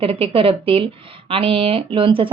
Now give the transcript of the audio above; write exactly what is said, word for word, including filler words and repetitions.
तर ते करपतील आणि लोणचं.